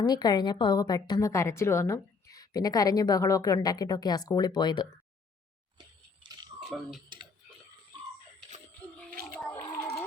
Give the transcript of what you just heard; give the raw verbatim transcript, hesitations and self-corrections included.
ഇറങ്ങിക്കഴിഞ്ഞപ്പോൾ അവൾക്ക് പെട്ടെന്ന് കരച്ചിൽ വന്നു. പിന്നെ കരഞ്ഞ് ബഹളമൊക്കെ ഉണ്ടാക്കിയിട്ടൊക്കെയാണ് സ്കൂളിൽ പോയത്.